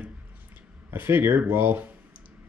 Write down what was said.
I figured, well,